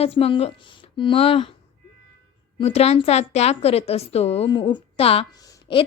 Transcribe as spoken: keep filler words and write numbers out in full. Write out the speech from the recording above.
मंग म मूत्रांचा त्याग करत असतो. उठता येत.